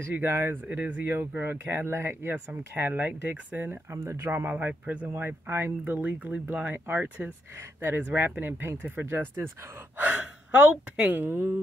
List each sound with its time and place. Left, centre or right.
0.1 s speech: right
0.7 s speech: centre
9.9 s speech: centre